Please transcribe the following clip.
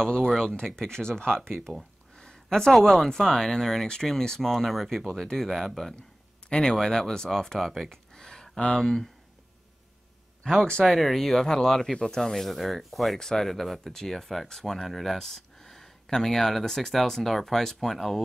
The world and take pictures of hot people. That's all well and fine, and there are an extremely small number of people that do that, but anyway, that was off topic. How excited are you? I've had a lot of people tell me that they're quite excited about the GFX100S coming out at the $6,000 price point. A